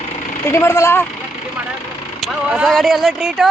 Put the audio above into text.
ತಿಂಡಿ ಮಾಡ್ದಲ್ಲ, ಹೊಸ ಗಾಡಿ ಎಲ್ಲ ಟ್ರೀಟು.